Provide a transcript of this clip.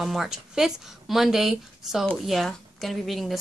On March 5th, Monday. So yeah, gonna be reading this.